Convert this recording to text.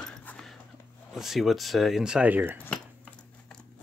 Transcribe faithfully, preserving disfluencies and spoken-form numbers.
Let's see what's uh, inside here.